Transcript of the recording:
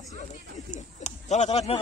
चला चला।